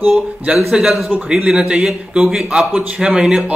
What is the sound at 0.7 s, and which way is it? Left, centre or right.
A man's voice, centre.